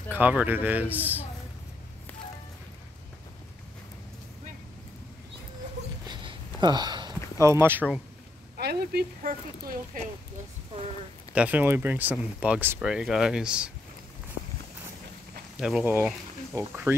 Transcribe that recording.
Covered it is. Oh, mushroom. I would be perfectly okay with this for... Definitely bring some bug spray, guys. That little creep.